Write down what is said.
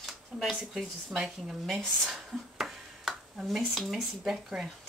I'm basically just making a mess, a messy, messy background.